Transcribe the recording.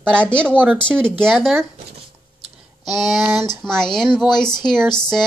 But I did order two together, and my invoice here says